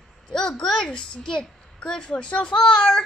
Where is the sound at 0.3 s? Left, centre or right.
Centre.